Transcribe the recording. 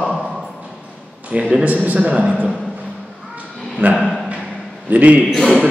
Ya, dan semisal dengan itu. Nah, jadi itu.